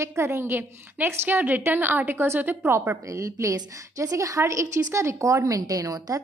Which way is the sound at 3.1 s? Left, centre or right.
Right.